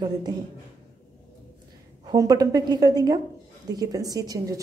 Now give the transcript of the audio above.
कर देते हैं। होम बटन पर क्लिक कर देंगे आप। देखिए फ्रेंड्स ये चेंज हो।